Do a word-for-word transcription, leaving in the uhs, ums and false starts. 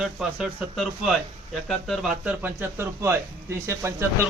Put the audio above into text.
पासष्ट सत्तर रुपये, एकाहत्तर बहात्तर पंच्याहत्तर रुपये, तीनशे पंच्याहत्तर.